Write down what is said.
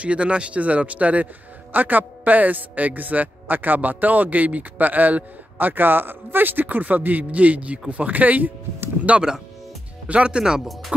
1104, aka PSExe, aka MateoGaming.pl, aka weź ty kurwa mniej ników, okej? Dobra, żarty na bok.